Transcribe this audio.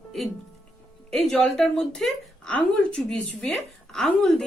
এই জলটার মধ্যে আঙুল চুবিয়ে চুবিয়ে আঙুল দিয়ে।